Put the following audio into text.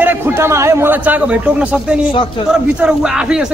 मेरै खुट्टामा आयो, मलाई चाहेको भए टोक्न सक्दैन नि, तर बिचरा ऊ आफै।